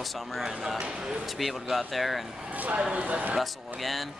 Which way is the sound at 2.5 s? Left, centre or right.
Right.